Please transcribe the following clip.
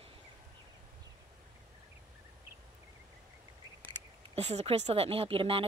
This is a crystal that may help you to manifest.